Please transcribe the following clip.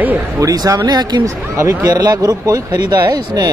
उड़ीसा में नहीं है किम्स, अभी केरला ग्रुप को ही खरीदा है इसने।